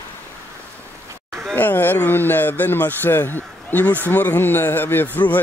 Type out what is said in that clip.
Ja, Erwin Wennemars, je moest vanmorgen weer vroeg.